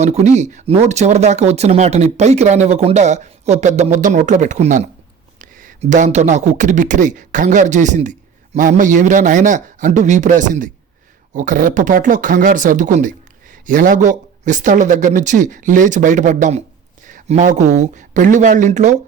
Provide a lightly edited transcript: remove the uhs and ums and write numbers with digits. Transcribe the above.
అనుకుని నోటి చివరిదాకా వచ్చిన మాటని పైకి రానివ్వకుండా ఓ పెద్ద ముద్ద నోట్లో పెట్టుకున్నాను. దాంతో నాకు ఉక్కిరి బిక్కిరి కంగారు చేసింది. మా అమ్మ ఏమిరా నాయనా అంటూ వీపు రాసింది. ఒక రెప్పపాట్లో కంగారు సర్దుకుంది. ఎలాగో విస్తాళ్ళ దగ్గర నుంచి లేచి బయటపడ్డాము. మాకు పెళ్లి వాళ్ళింట్లో